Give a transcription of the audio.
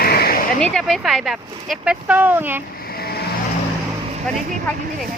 อันนี้จะไปใส่แบบเอสเปรสโซ่ไง ตอนนี้พี่พักอยู่ที่ไหนคะ